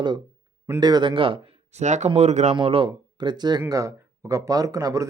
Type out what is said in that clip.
ఉండే విధంగా శాఖమూరు గ్రామంలో ప్రత్యేకంగా ఒక పార్కును అభివృద్ధి.